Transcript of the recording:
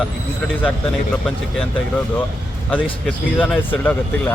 Introduce ಆಗ್ತಾನೆ ಈ ಪ್ರಪಂಚಕ್ಕೆ ಅಂತ ಇರೋದು. ಅದು ಎಷ್ಟು ನಿಜಾನ, ಎಷ್ಟು ಸುಳ್ಳೋ ಗೊತ್ತಿಲ್ಲ.